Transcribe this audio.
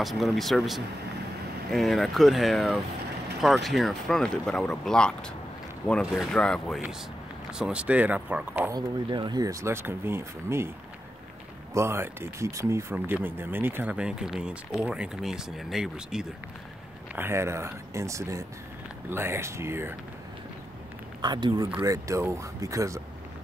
I'm going to be servicing, and I could have parked here in front of it, but I would have blocked one of their driveways. So instead, I park all the way down here. It's less convenient for me, but it keeps me from giving them any kind of inconvenience or inconveniencing their neighbors either. I had an incident last year. I do regret though, because